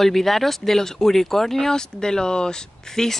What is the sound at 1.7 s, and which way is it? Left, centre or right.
Speech, left.